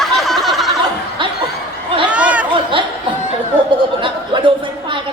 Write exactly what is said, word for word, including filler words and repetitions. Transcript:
เฮ้ยโอ้ยโอ้ยโอ้ยเฮ้ยโอ้โหมาดูเฟรนช์ฟรายกัน